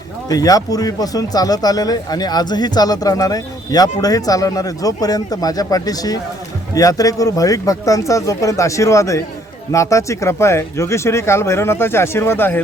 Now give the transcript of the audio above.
ते यापूर्वीपासून चालत आलेले आणि आजही चालत राहणार आहे, यापुढेही चालवणार आहे. जोपर्यंत माझ्या पाठीशी यात्रेकरू भाविक भक्तांचा जोपर्यंत आशीर्वाद आहे, नाथाची कृपा आहे, जोगेश्वरी कालभैरवनाथाचे आशीर्वाद आहे.